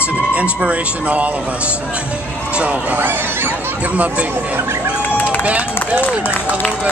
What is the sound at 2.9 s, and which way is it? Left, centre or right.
Speech, right.